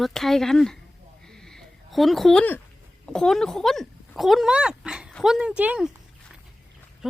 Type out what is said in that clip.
รถใครกัน คุ้นคุ้น คุ้นคุ้นคุ้นมาก คุ้นจริงๆ